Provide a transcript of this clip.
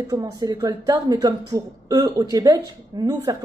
Commencer l'école tard, mais comme pour eux au Québec, nous faire